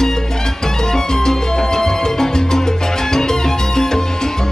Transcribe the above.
(no speech)